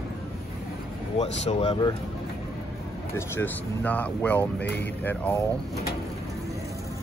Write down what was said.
Whatsoever. It's just not well made at all.